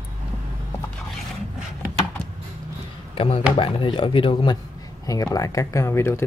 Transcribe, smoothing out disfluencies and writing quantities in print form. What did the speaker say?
Cảm ơn các bạn đã theo dõi video của mình. Hẹn gặp lại các video tiếp.